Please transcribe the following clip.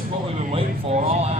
What we've been waiting for all.